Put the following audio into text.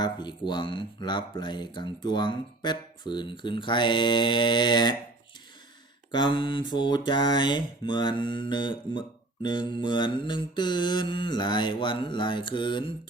ผีกวง หลับไหลกังจวง แป๊ดฝืนขึ้นไข้ กำฟูจายเหมือนนึ่งเหมือนนึ่งตื้น หลายวันหลายคืน จ